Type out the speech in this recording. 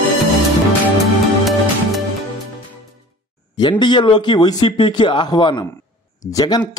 ఎన్డీఏలోకి వైసీపీకి ఆహ్వానం. జగన్.